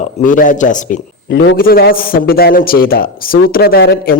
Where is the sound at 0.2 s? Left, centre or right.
Left.